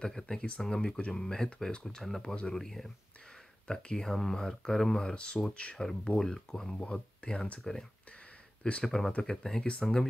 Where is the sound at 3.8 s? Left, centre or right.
Centre.